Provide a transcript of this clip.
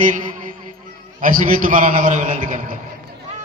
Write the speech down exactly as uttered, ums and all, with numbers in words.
अशी मी तुम्हाला नम्र विनंती करतो.